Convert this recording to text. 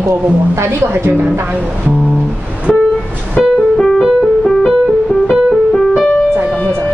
過嘅喎，但係呢個係最簡單嘅喎，就係咁嘅咋。